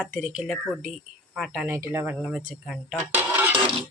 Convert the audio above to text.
പത്തിരിക്കുള്ള പൊടി വാട്ടാനായിട്ടുള്ള വെള്ളം വെച്ചേക്കാണ് കേട്ടോ.